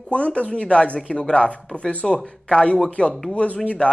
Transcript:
Quantas unidades aqui no gráfico? Professor, caiu aqui, ó, 2 unidades.